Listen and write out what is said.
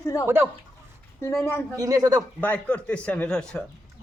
ও দাও, কি নিয়েছো দাও। বাইক করতেছি আমি রসন।